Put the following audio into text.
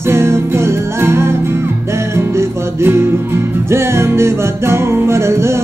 Myself a lie. Damned if I do, damned if I don't, but I love.